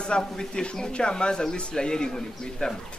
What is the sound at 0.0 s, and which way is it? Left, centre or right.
A man's voice, left.